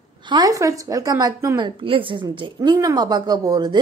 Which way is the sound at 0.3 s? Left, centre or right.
Centre.